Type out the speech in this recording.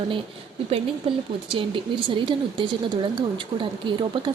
మీ pending పనులు పూర్తి చేయండి. మీరు శరీరాన్ని ఉత్తేజంగా దృఢంగా ఉంచుకోవడానికి రూపక.